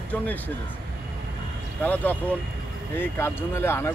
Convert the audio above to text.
জন্যই সেজেছে। তারা যখন এই কার্জন হলে আনা।